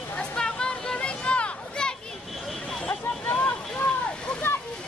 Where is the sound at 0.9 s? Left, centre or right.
Left.